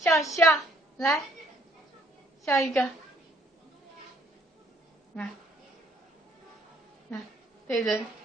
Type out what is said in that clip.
笑笑，来，笑一个，来，来，对着。